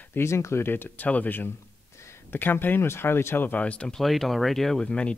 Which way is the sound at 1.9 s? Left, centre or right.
Left.